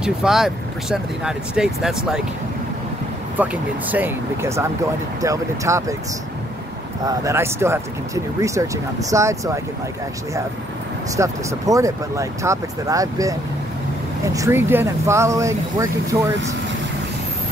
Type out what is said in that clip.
25% of the United States, that's like fucking insane, because I'm going to delve into topics that I still have to continue researching on the side so I can like actually have stuff to support it, but like topics that I've been intrigued in and following and working towards.